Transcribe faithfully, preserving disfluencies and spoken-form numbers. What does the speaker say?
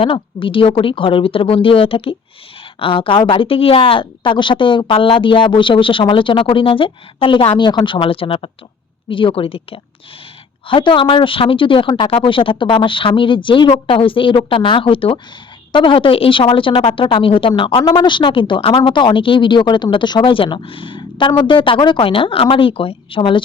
জানো, ভিডিও করি, ঘরের ভিতরে বন্দি হয়ে থাকি, কারোর বাড়িতে গিয়া তাগোর সাথে পাল্লা দিয়া বসে বসে সমালোচনা করি না যে, তার লেগে আমি এখন সমালোচনার পাত্র ভিডিও করি দেখে। হয়তো আমার স্বামী যদি এখন টাকা পয়সা থাকতো বা আমার স্বামীর যেই রোগটা হয়েছে এই রোগটা না হইতো, তবে হয়তো এই সমালোচনার পাত্রটা আমি হইতাম না। অন্য মানুষ না, কিন্তু আমার মতো অনেকেই ভিডিও করে, তোমরা তো সবাই জানো। তার মধ্যে তাগরে কয় না, আমারই কয় সমালোচনা।